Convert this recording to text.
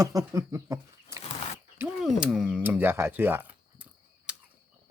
น้ำยาฆ่าเชื้อ